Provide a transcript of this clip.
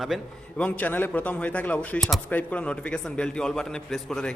এবং চ্যানেলে প্রথম হয়ে থাকলে অবশ্যই সাবস্ক্রাইব করে নোটিফিকেশান বেলটি অল বাটনে প্রেস করে।